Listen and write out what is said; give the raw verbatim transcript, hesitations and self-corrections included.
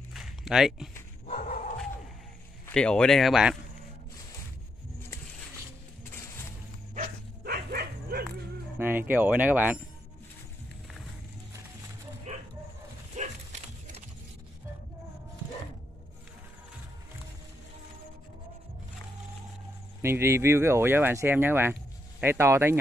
Đấy, cây ổi đây các bạn. Này, cây ổi này các bạn. Mình review cái ổi cho các bạn xem nha các bạn. Trái to trái nhỏ.